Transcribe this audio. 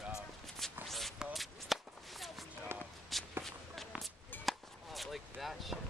Like that shit.